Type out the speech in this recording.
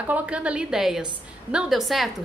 Colocando ali ideias. Não deu certo?